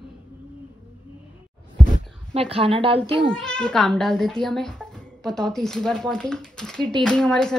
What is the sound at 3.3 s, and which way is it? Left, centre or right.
Speech, centre.